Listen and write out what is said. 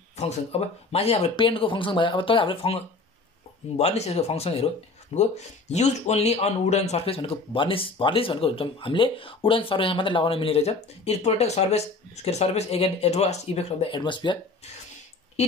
Function. अब माथि हाम्रो पेन्टको फङ्सन भयो, अब तल हाम्रो भर्निस, यसको फङ्सनहरू भनेको use only on wooden surface भनेको भर्निस भनेको हामीले वुडन सर्फेसमा मात्रै लगाउन मिल्ने रहेछ। It protect surface के surface against adverse effect of the atmosphere. It.